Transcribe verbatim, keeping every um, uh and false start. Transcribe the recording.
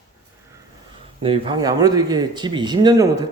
네, 이 방이 아무래도 이게 집이 이십 년 정도 됐.